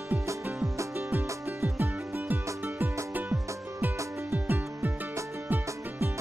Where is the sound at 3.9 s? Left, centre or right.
Right.